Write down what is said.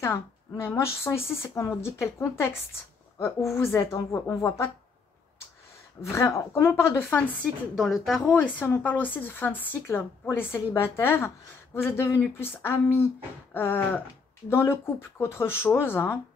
Mais moi, je sens ici, c'est qu'on nous dit quel contexte où vous êtes. On voit pas vraiment. Comme on parle de fin de cycle dans le tarot, ici on nous parle aussi de fin de cycle pour les célibataires. Vous êtes devenus plus amis dans le couple qu'autre chose. Hein.